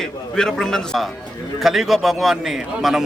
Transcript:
వీరబ్రహ్మేంద్ర కలియుగ భగవాన్ని మనం.